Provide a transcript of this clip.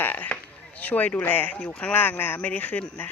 ช่วยดูแลอยู่ข้างล่างนะไม่ได้ขึ้นนะ